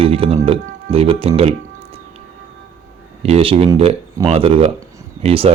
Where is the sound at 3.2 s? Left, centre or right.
Right.